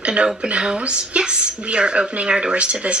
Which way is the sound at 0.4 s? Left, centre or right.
Right.